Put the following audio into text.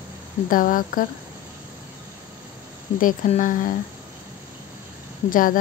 दबा कर देखना है। ज़्यादा।